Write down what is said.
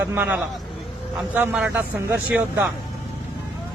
सन्मानाला आमचा मराठा संघर्ष योद्धा.